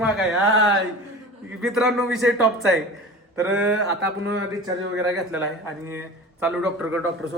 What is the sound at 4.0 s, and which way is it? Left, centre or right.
Speech, right.